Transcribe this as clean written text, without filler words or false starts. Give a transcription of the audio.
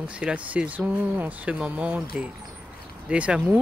C'est la saison en ce moment des amours.